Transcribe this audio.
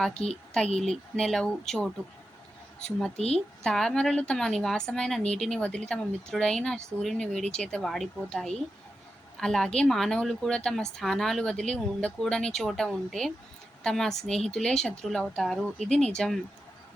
తాకి, తగిలి, నెలవు, చోటు. సుమతీ! తామరలు తమ నివాసమైన నీటిని వదిలి తమ మిత్రుడైన సూర్యుని వేడిచేత వాడిపోతాయి. అలాగే మానవులు కూడా తమ స్థానాలు వదిలి ఉండకూడని చోట ఉంటే తమ స్నేహితులే శత్రువులవుతారు. ఇది నిజం.